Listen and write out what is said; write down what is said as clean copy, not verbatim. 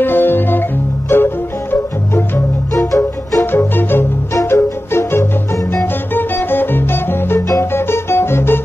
(no speech)